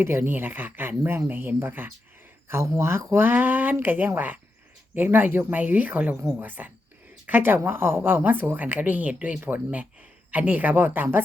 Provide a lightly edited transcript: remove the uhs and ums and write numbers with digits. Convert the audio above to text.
เดี๋ยวนี้ล่ะค่ะ การเมืองเนี่ยเห็นบ่ค่ะ เขาหัวขวัญก็ยังว่า เด็กน้อยยุคใหม่ อุ๊ย เขาละหัวซั่น เขาเจ้ามาออกเว้ามาสู่กันก็ด้วยเหตุด้วยผลแหม อันนี้ก็เว้าตามภา